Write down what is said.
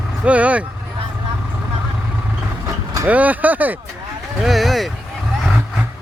เฮ้ยเฮ้ย เฮ้ย เฮ้ยเฮ้ย.